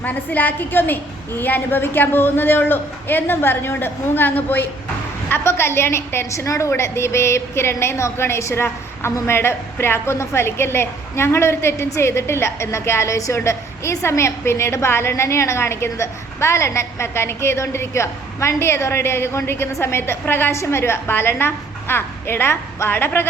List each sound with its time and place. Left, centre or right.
0.0 s a woman's voice: left